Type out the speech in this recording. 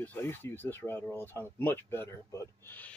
I used to use this router all the time. It's much better, but.